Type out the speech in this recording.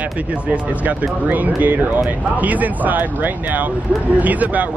Epic is this? It's got the green gator on it. He's inside right now. He's about